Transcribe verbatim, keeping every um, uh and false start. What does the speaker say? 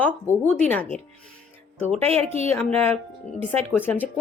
বহুদিন আগের। তো ওটাই আর কি আমরা ডিসাইড করছিলাম যে।